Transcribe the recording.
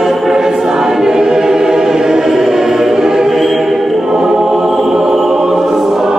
Praise thy name.